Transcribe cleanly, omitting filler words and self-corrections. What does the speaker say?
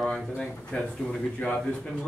Drawings. I think Ted's doing a good job. There's been